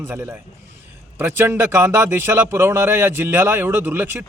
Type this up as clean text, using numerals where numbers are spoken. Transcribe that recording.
झालेलं आहे. प्रचंड कांदा देशाला पुरवणाऱ्या या जिल्ह्याला एवढं दुर्लक्षित.